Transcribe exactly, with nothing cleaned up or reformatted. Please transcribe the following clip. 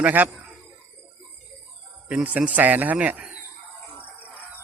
นะครับ เป็นแสนๆนะครับเนี่ย